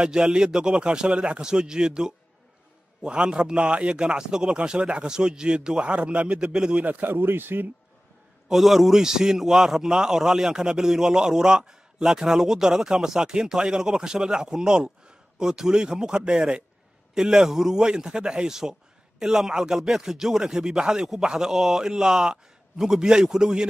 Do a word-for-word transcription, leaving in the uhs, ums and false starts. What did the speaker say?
Jaaliyadda gobolkan Shabeelle Dhexe ka soo jeedo waxaan rabnaa, iyo ganacsatada gobolkan Shabeelle Dhexe ka soo jeedo waxaan rabnaa midda Beledweyn aad ka aruuraysiin ood u aruuraysiin waa rabnaa oo raalliyaan kana Beledweyn waa loo aruuraa, laakiin ha lagu daro dadka masaakiinta ayagana gobolka Shabeelle Dhexe ku nool oo tuulooyinka Muka Dheere ilaa Huruwaay inta ka dhexayso ilaa macal galbeedka Jowhar anka biibaxada ay ku baxda oo ilaa muga biyaha ay ku dhow yihiin.